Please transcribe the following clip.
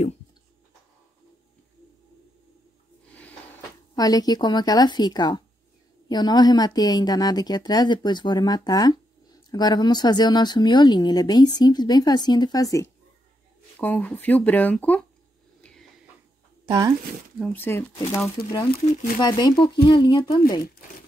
Olha aqui como que ela fica, ó. Eu não arrematei ainda nada aqui atrás, depois vou arrematar. Agora, vamos fazer o nosso miolinho. Ele é bem simples, bem facinho de fazer. Com o fio branco, tá? Vamos pegar o fio branco e vai bem pouquinho a linha também.